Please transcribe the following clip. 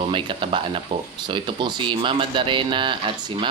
May katabaan na po. So ito pong si Mama Darena at si Mama